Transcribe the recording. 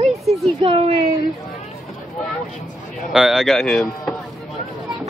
Where's he going? All right, I got him.